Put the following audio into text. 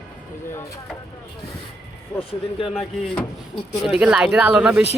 ওই যে পরশু দিনকে নাকি উত্তরে এদিকে লাইটের আলো না বেশি।